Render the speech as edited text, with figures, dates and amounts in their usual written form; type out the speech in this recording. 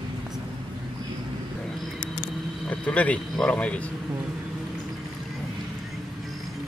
তুলে দিই, গরম হয়ে গেছে।